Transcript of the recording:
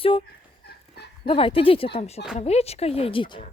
Все. Давайте, йдіть, там ще травичка є, йдіть.